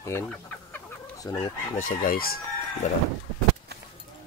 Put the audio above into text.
Hen. So nangitlog na siya guys. Dara.